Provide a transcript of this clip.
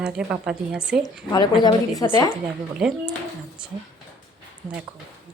আগে পাপা দিয়ে আসে। ভালো করে যাবে দিদির সাথে, যাবে বলে যাচ্ছে। দেখো।